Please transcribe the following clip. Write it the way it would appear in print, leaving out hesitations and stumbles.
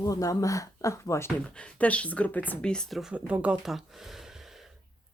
Nam, ach właśnie, też z grupy cybistrów Bogota.